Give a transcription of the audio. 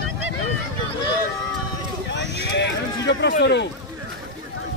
Nemusíš do prostoru.